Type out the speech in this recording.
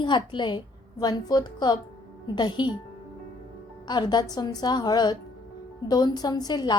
घातलंय 1/4 कप दही, अर्धा चमचा हळद, 2 चमचे लाल.